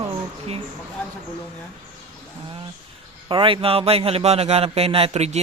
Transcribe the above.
Okay. Magaan sa gulong yan. Ah. Alright mga kabay, halimbawa naghanap kayo nitrogen.